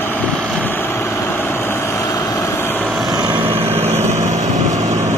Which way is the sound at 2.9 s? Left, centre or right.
Centre.